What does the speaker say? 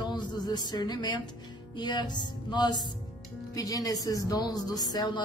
Dons do discernimento, e nós pedindo esses dons do céu, nós